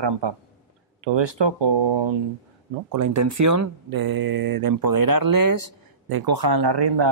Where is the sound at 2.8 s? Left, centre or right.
Right.